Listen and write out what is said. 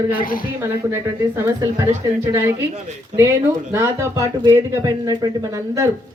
అభివృద్ధి, మనకున్నటువంటి సమస్యలు పరిష్కరించడానికి నేను, నాతో పాటు వేదిక పైన ఉన్నటువంటి మనందరూ.